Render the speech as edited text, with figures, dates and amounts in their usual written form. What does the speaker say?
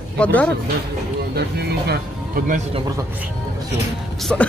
Подарок? Даже не нужно подносить, он просто все.